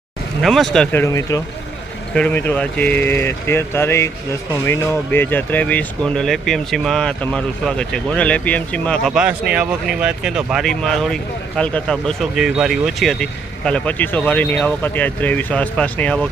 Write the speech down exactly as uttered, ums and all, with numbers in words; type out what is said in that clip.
નમસ્કાર ખેડૂત મિત્રો. ખેડૂત મિત્રો, આજે તેર તારીખ દસમો મહિનો બે હજાર ત્રેવીસ, ગોંડલ એપીએમસીમાં તમારું સ્વાગત છે. ગોંડલ એપીએમસીમાં કપાસની આવકની વાત કરીએ તો ભારીમાં થોડીક કાલ કરતાં બસો જેવી ભારી ઓછી હતી. કાલે પચીસો ભારીની આવક હતી, આજ ત્રેવીસો આસપાસની આવક.